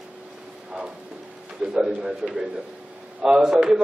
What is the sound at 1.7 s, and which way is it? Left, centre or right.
A man's voice, centre.